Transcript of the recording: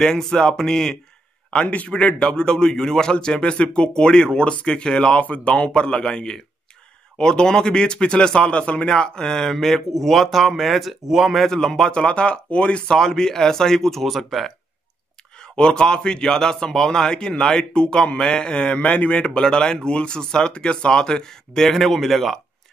अपनी undisputed WWE universal championship को Cody Rhodes के खिलाफ दांव पर लगाएंगे। और दोनों के बीच पिछले साल रेसलमेनिया में हुआ था मैच लंबा चला था और इस साल भी ऐसा ही कुछ हो सकता है। और काफी ज्यादा संभावना है कि नाइट 2 का main event blood line rules शर्त के साथ देखने को मिलेगा।